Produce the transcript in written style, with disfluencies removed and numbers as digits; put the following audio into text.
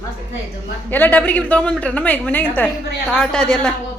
ಎಲ್ಲ ಡಬ್ರಿ ಗಿಬ್ರಿ ತೊಗೊಂಬಂದ್ಬಿಟ್ರೆ ನಮ್ಮ ಈಗ ಮನ್ಯಾಗಿಂತ ತಾಟ ಅದೆಲ್ಲ.